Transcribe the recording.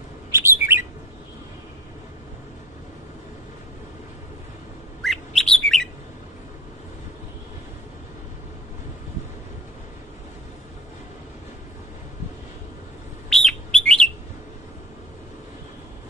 (no speech)